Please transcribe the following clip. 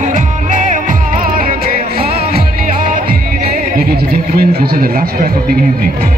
Ladies and gentlemen, this is the last track of the evening.